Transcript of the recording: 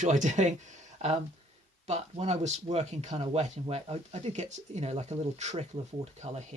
Enjoy doing. But when I was working kind of wet and wet, I did get, you know, like a little trickle of watercolor here.